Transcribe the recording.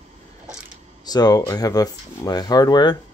So I have my hardware.